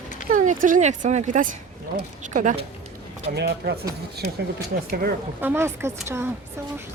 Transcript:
No, niektórzy nie chcą, jak widać. No, Szkoda. A miała pracę z 2015 roku. A maskę trzeba założyć.